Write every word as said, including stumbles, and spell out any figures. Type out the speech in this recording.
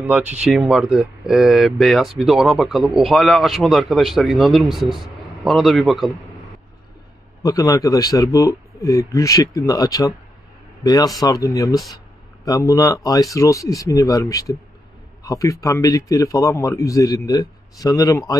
Daha çiçeğim vardı, e, beyaz. Bir de ona bakalım. O hala açmadı arkadaşlar, inanır mısınız? Ona da bir bakalım. Bakın arkadaşlar, bu e, gül şeklinde açan beyaz sardunyamız. Ben buna Ice Rose ismini vermiştim. Hafif pembelikleri falan var üzerinde. Sanırım.